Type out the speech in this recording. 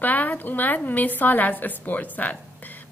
بعد اومد مثال از اسپورت زد.